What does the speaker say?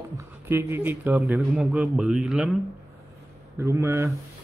Cái cơm thì nó cũng không có bự lắm, nó cũng.